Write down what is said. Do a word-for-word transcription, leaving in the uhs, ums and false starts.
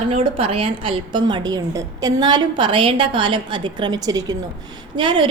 സാറിനോട് പറയാൻ അല്പം മടിയുണ്ട്. എന്നാലും പറയേണ്ട കാലം അതിക്രമിച്ചിരിക്കുന്നു. ഞാൻ.